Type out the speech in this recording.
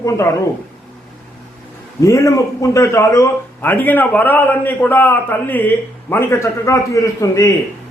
మొక్కుకుంటారు. నీళ్లు మొక్కుకుంటే చాలు, అడిగిన వరాలన్నీ కూడా ఆ తల్లి మనకి చక్కగా తీరుస్తుంది.